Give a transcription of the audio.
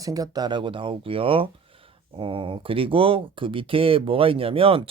생겼다라고 나오고요. 그리고 그 밑에 뭐가 있냐면.